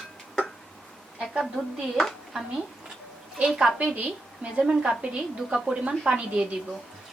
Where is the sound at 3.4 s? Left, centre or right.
Right.